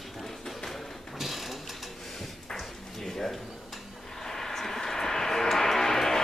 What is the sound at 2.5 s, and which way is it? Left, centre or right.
Drawer open or close, centre.